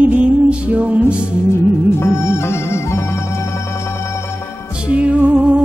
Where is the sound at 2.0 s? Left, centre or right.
Left.